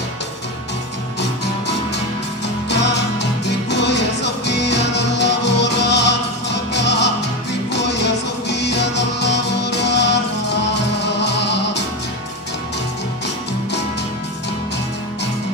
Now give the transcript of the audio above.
Ca li buoie so' via da lavorare, ca li buoie so' via da lavorare.